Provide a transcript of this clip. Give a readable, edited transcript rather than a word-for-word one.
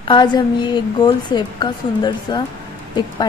आज हम ये एक गोल शेप का सुंदर सा एक।